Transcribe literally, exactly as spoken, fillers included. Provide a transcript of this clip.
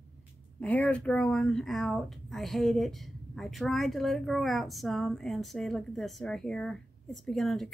My hair is growing out. I hate it. I tried to let it grow out some, and see, look at this right here. It's beginning to